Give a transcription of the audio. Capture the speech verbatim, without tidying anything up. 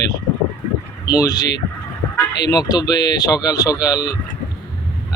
মসজিদ। এই মক্তবে সকাল সকাল।